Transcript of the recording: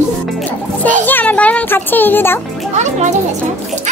সেই যে আমার বড় বোন খাচ্ছে, রিভিউ দাও। অনেক মজা হয়েছে।